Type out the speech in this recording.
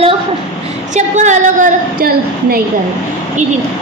Hello, सबको hello करो। चलो नहीं करो।